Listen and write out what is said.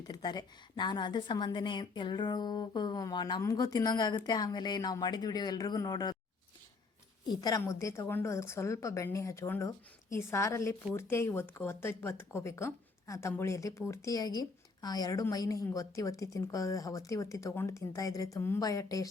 ಅಂತಿರ್ತಾರೆ. ನಾನು ಅದ್ರ ಸಂಬಂಧನೇ ಎಲ್ರಿಗೂ, ನಮಗೂ ತಿನ್ನೋಂಗಾಗುತ್ತೆ, ಆಮೇಲೆ ನಾವು ಮಾಡಿದ ವಿಡಿಯೋ ಎಲ್ರಿಗೂ ನೋಡೋ. ಈ ಥರ ಮುದ್ದೆ ತೊಗೊಂಡು ಅದಕ್ಕೆ ಸ್ವಲ್ಪ ಬೆಣ್ಣೆ ಹಚ್ಕೊಂಡು ಈ ಸಾರಲ್ಲಿ ಪೂರ್ತಿಯಾಗಿ ಒತ್ಕೋಬೇಕು. ತಂಬುಳಿಯಲ್ಲಿ ಪೂರ್ತಿಯಾಗಿ ಎರಡು ಮೈನ ಹಿಂಗೆ ಒತ್ತಿ ಒತ್ತಿ ಒತ್ತಿ ಒತ್ತಿ ತೊಗೊಂಡು ತಿಂತಾಯಿದ್ರೆ ತುಂಬ ಟೇಸ್ಟ್.